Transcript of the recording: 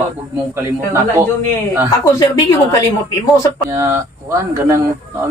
Huwag mo kalimot Wala nako. Jumi. Ako, sir, di ko kalimot nimo sa Nya kuan ganang.